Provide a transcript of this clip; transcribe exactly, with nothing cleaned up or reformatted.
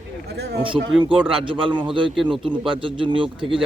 এবং supreme court রাজ্যপাল মহোদয়কে নতুন উপাচার্য নিয়োগ থেকে।